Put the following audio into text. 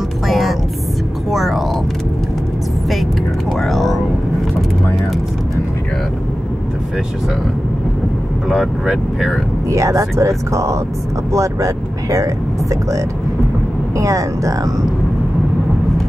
Plants, coral. It's fake coral. And some plants, and we got the fish is a blood red parrot. Yeah, that's what it's called. A blood red parrot cichlid. And